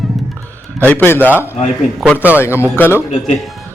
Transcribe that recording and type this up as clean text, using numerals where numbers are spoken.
అయిపోయిందా? అయిపోయింది. కొడతావా ఇంకా ముక్కలు? అయితే.